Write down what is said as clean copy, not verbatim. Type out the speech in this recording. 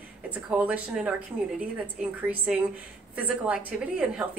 It's a coalition in our community that's increasing physical activity and healthy